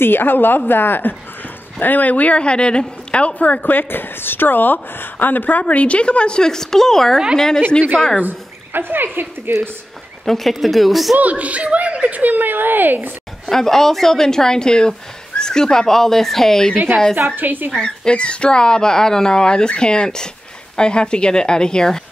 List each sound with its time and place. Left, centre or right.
0.0 s a woman's voice: left; by 7.6 s centre
8.2 s speech: right
10.2 s a woman's voice: centre
11.1 s speech: right
13.5 s speech: centre
17.4 s speech: right
17.8 s speech: centre